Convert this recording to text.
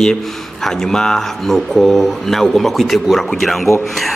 Hanyuma nuko nawe ugomba kwitegura kugira ngo.